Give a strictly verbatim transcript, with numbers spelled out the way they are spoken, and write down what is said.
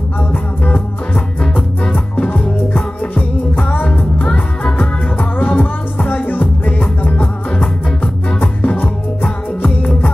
Out of heart. King Kong, King Kong, you are a monster, you play the part. King Kong, King Kong.